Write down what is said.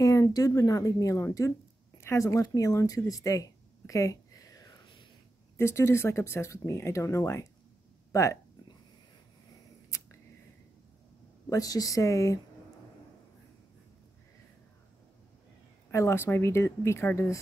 And dude would not leave me alone. Dude hasn't left me alone to this day, okay? This dude is like obsessed with me. I don't know why. But let's just say I lost my VCard to this